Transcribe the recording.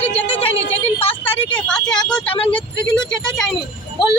যেতে চাইনি। যেদিন 5 তারিখে 5ই আগস্ট আমার নেত্রী কিন্তু যেতে চাইনি, বলল।